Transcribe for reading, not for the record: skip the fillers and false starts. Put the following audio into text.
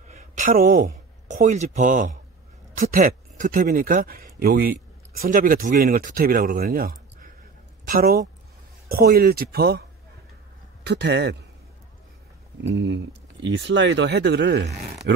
8호 코일 지퍼 two tap, two tap이니까 여기 손잡이가 두 개 있는 걸 two tap이라고 그러거든요. 8호 코일 지퍼 two tap, 이 슬라이더 헤드를.